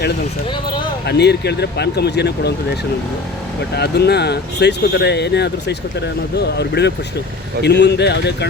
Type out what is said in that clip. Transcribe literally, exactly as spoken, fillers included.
ಹೇಳ್ದಂಗೆ ಸರ್, ಆ ನೀರು ಕೇಳಿದ್ರೆ ಪಾನಕ ಮಜ್ಜಿಗೆನೇ ಕೊಡುವಂಥ ದೇಶ ನಮ್ಮದು. ಬಟ್ ಅದನ್ನು ಸಹಿಸ್ಕೋತಾರೆ, ಏನೇ ಆದರೂ ಸಹಿಸ್ಕೋತಾರೆ ಅನ್ನೋದು ಅವ್ರು ಬಿಡಬೇಕು ಫಸ್ಟು. ಇನ್ನು ಮುಂದೆ ಯಾವುದೇ ಕಾರಣ.